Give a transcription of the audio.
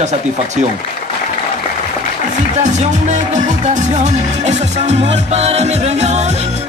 Satisfacción. Citación de computación, eso es amor para mi región.